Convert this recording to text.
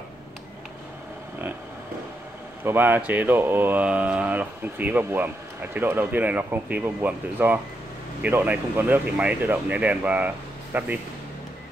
Đấy. Có 3 chế độ lọc không khí và bù ẩm. Ở chế độ đầu tiên này lọc không khí và bù ẩm tự do. Chế độ này không có nước thì máy tự động nháy đèn và tắt đi.